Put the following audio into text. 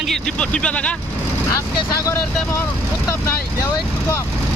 ডুববা থাকা। আজকে সাগরের তেমন উত্তাপ নাই, ঢেউ একটু কম।